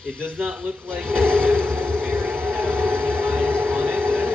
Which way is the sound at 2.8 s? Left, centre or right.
Right.